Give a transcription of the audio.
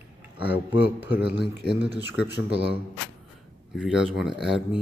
I will put a link in the description below if you guys want to add me.